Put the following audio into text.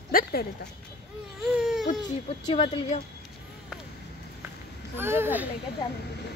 देख तेरे तो पुच्ची पुच्ची बदल गया। घर लेके जाने।